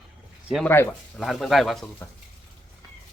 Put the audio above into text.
Same Raiba, लहानपणी रायबा असत होता.